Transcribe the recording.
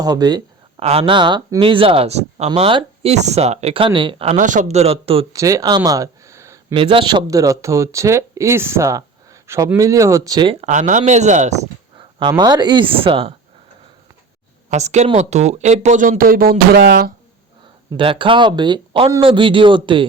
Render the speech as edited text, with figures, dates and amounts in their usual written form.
হবে আনা মেজাজ, আমার ইচ্ছা। এখানে আনা শব্দের অর্থ হচ্ছে আমার, মেজাজ শব্দের অর্থ হচ্ছে ইচ্ছা। সব মিলিয়ে হচ্ছে আনা মেজাজ, আমার ইচ্ছা। আজকের মতো এই পর্যন্তই বন্ধুরা, দেখা হবে অন্য ভিডিওতে।